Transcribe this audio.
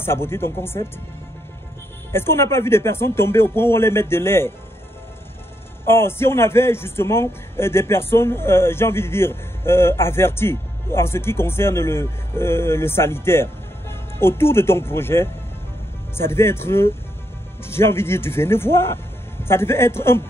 Saboter ton concept? Est-ce qu'on n'a pas vu des personnes tomber au point où on les met de l'air? Or, si on avait justement des personnes, j'ai envie de dire, averties en ce qui concerne le sanitaire autour de ton projet, ça devait être, j'ai envie de dire, du venez voir. Ça devait être un